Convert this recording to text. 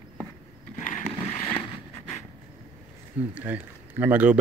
Okay, I'm gonna go